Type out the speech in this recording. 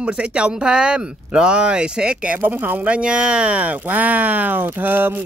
Mình sẽ trồng thêm. Rồi, xé kẹo bông hồng đó nha. Wow, thơm.